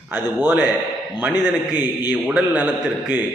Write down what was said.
அதுபோல மனிதனுக்கு உடல் நலத்திற்கு.